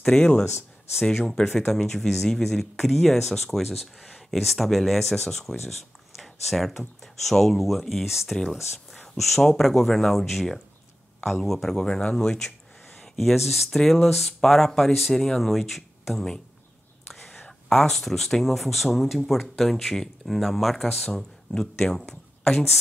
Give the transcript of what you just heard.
Estrelas sejam perfeitamente visíveis, ele cria essas coisas, ele estabelece essas coisas, certo? Sol, lua e estrelas. O sol para governar o dia, a lua para governar a noite e as estrelas para aparecerem à noite também. Astros têm uma função muito importante na marcação do tempo. A gente